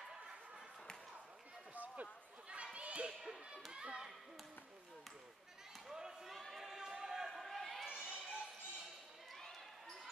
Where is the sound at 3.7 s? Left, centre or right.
Right.